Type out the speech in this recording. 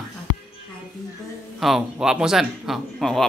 Happy birthday. 好，画无先，好，画。